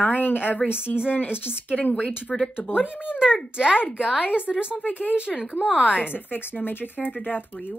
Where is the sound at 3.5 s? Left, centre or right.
Right.